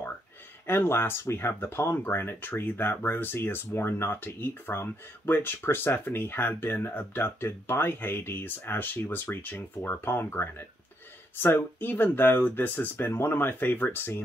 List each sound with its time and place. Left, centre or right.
0.7 s speech: left